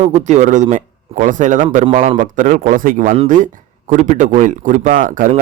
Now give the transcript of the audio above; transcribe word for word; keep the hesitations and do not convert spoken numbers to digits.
குத்தி வர்றதுமே குலசையில் தான் பெரும்பாலான பக்தர்கள் குலசைக்கு வந்து குறிப்பிட்ட கோயில், குறிப்பாக கருங்கா.